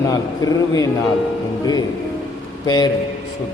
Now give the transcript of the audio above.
நாள், கிருபை நாள் என்று பெயர்.